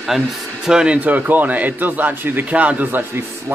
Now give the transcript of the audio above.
And turn into a corner, it does actually, the car does actually